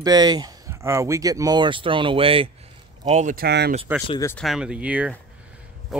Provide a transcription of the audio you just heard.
eBay. We get mowers thrown away all the time, especially this time of the year.